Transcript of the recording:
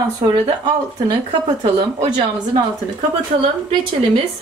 Sonra da altını kapatalım. Ocağımızın altını kapatalım. Reçelimiz